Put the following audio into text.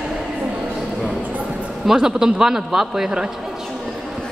Можно потом 2 на 2 поиграть.